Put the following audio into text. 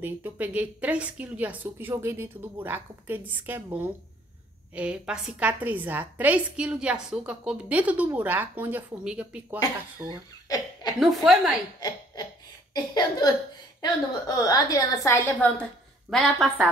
Dentro. Eu peguei 3 quilos de açúcar e joguei dentro do buraco, porque disse que é bom. É, pra cicatrizar. 3 quilos de açúcar coube dentro do buraco onde a formiga picou a cachorra. Não foi, mãe? Eu não. Ô, Adriana, sai, levanta. Vai lá pra sala.